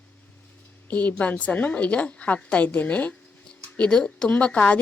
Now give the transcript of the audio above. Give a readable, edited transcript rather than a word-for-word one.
ಈ ಬನ್ಸನ್ನು ಈಗ ಹಾಕ್ತಾ ಇದ್ದೇನೆ. ಇದು ತುಂಬ ಕಾದಿ.